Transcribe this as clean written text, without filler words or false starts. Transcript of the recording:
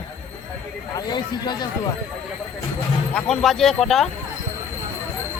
আর এই সিচুয়েশন এখন বাজে কটা?